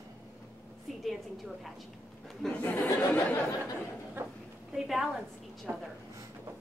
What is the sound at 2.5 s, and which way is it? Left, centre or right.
Speech, centre.